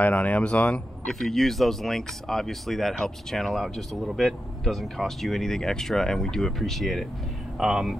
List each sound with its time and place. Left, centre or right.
0.0 s speech: left
1.0 s speech: centre